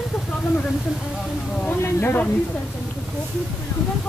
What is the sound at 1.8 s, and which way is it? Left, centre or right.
Speech, left.